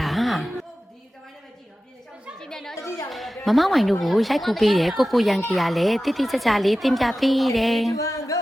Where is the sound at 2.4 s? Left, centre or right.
Centre.